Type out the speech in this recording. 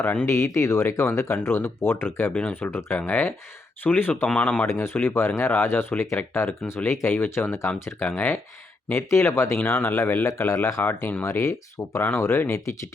2 ஈத்து இது வரைக்கும் வந்து கன்று வந்து போட்டிருக்கு அப்படின்னு சொல்லியிருக்காங்க. சுழி சுத்தமான மாடுங்க. சுழி பாருங்கள், ராஜா சுழி கரெக்டாக இருக்குன்னு சொல்லி கை வச்சு வந்து காமிச்சிருக்காங்க. நெத்தியில் பார்த்தீங்கன்னா நல்லா வெள்ளை கலரில் ஹார்ட்டின் மாதிரி சூப்பரான ஒரு நெத்தி சிட்டி.